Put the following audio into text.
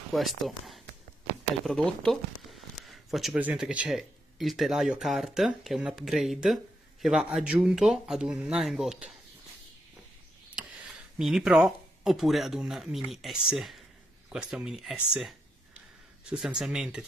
Questo è il prodotto. Faccio presente che c'è il telaio cart, che è un upgrade che va aggiunto ad un Ninebot Mini Pro oppure ad un Mini S. Questo è un Mini S. Sostanzialmente.